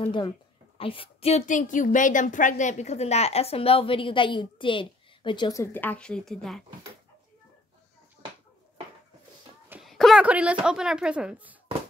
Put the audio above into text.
Them. I still think you made them pregnant because in that SML video that you did. But Joseph actually did that. Come on, Cody, let's open our presents.